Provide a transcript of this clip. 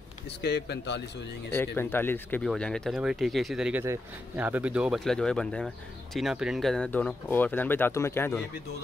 इसके 1.45 हो जाएंगे। 1.45 इसके भी हो जाएंगे। चलो भाई ठीक है। इसी तरीके से यहाँ पे भी दो बछड़ा जो है बंधे हैं, चीना प्रिंट के दोनों। और फैजान भाई दांतों में क्या है दोनों? ये भी दो।